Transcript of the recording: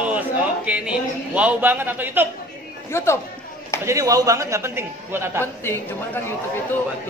Oke nih, wow banget atau YouTube? YouTube. Oh, jadi wow banget nggak penting buat Atta? Penting, cuman kan YouTube itu.